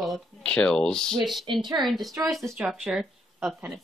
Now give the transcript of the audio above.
Kills. Which in turn destroys the structure of penicillin.